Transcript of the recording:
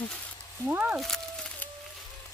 Ngô.